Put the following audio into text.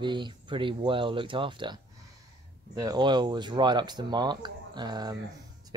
Be pretty well looked after. The oil was right up to the mark. It's a